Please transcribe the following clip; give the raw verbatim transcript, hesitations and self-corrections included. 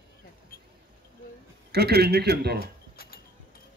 Kä kiri ni kiɛn dɔrɔ.